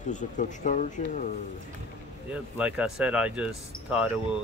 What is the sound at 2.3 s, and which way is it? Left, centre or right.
Speech, centre.